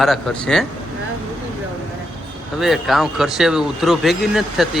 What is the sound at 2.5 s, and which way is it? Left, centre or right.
Speech, centre.